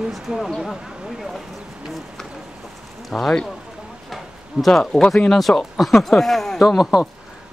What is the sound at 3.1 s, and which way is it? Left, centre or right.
Speech, centre.